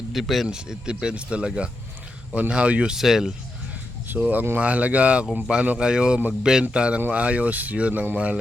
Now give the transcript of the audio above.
It depends talaga on how you sell. So, ang mahalaga kung paano kayo magbenta ng maayos, yun ang mahalaga.